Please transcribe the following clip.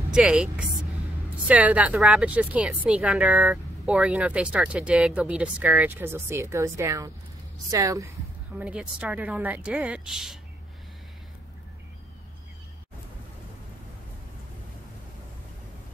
Stakes so that the rabbits just can't sneak under, or, you know, if they start to dig, they'll be discouraged because they'll see it goes down. So I'm gonna get started on that ditch.